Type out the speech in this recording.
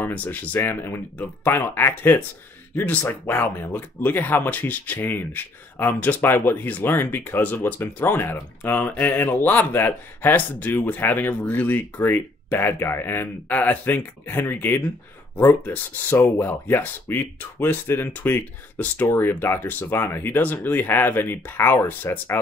As Shazam, and when the final act hits, you're just like, wow, man, look at how much he's changed just by what he's learned because of what's been thrown at him. And a lot of that has to do with having a really great bad guy. And I think Henry Gayden wrote this so well. Yes, we twisted and tweaked the story of Dr. Sivana. He doesn't really have any power sets.